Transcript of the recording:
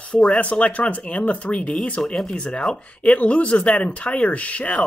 4s electrons and the 3d, so it empties it out. It loses that entire shell.